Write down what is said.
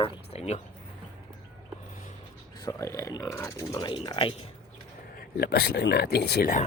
Nakita nyo. So ayan ang ating mga inakay. Labas lang natin sila.